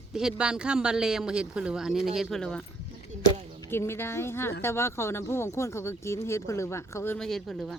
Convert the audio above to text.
เห็ดบานค่ำบานแรงบ่เห็ดเพนหรือว่าอันนี้นะเห็ดเพนหรือว่า กินไม่ได้ฮะ แต่ว่าเขานำผู้ของคนเขาก็กินเห็ดเพนหรือว่าเขาเอิ้นว่าเห็ดเพนหรือว่า